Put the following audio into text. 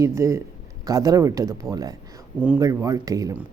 கதற விட்டது போல உங்கள் வாழ்க்கையிலும்.